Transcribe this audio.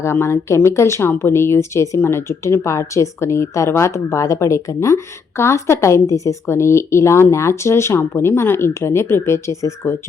మనం chemical షాంపూని use చేసి మన జుట్టుని పాడు చేసుకొని తర్వాత బాధపడే కన్నా కాస్త టైం తీసేసుకొని ఇలా న్యాచురల్ షాంపూని మనం ఇంట్లోనే ప్రిపేర్ చేసేసుకోవచ్చు.